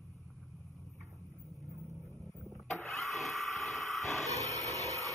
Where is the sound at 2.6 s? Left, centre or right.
Centre.